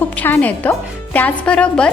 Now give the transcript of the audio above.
खूप छान येतो. त्याचबरोबर.